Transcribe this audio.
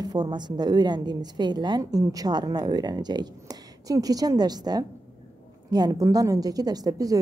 Formasında öyrəndiyimiz feillərin inkarını öyrənəcəyik. Çünki keçən dərsdə, yəni bundan öncəki dərsdə biz